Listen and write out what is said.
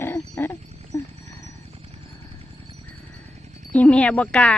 อีแม่บ่กล้า